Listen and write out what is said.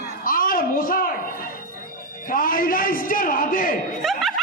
আর মশাই, fried rice যে রাঁধে।